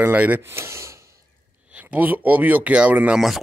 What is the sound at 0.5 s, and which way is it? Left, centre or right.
Speech, right.